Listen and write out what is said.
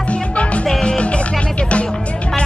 Tiempo de que sea necesario. Para